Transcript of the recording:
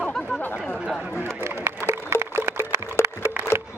中村。